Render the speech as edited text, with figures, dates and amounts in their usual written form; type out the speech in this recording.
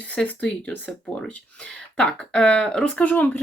Все стоїть оце поруч. Так, розкажу вам.